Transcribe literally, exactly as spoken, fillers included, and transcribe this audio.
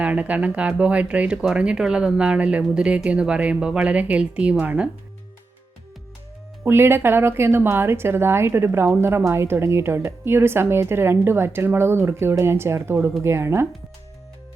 കാരണം കാർബോഹൈഡ്രേറ്റ് കുറഞ്ഞിട്ടുള്ളതൊന്നാണല്ലോ മുതിരയൊക്കെ എന്ന് പറയുമ്പോൾ, വളരെ ഹെൽത്തിയുമാണ്. ഉള്ളിയുടെ കളറൊക്കെ ഒന്ന് മാറി ചെറുതായിട്ടൊരു ബ്രൗൺ നിറമായി തുടങ്ങിയിട്ടുണ്ട്. ഈ ഒരു സമയത്ത് രണ്ട് വറ്റൽമുളക് നുറുക്കിയൂടെ ഞാൻ ചേർത്ത് കൊടുക്കുകയാണ്.